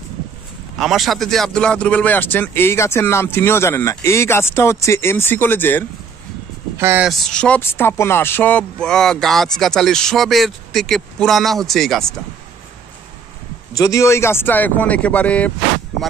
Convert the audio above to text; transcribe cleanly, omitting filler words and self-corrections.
আমার সাথে যে আব্দুল আহাদ রুবেল ভাই আসছেন, এই গাছের নাম তিনিও জানেন না। এই গাছটা হচ্ছে এমসি কলেজের, হ্যাঁ, সব স্থাপনা, সব গাছ গাছালি সবের থেকে পুরানা হচ্ছে এই গাছটা। যদিও এই গাছটা এখন একেবারে।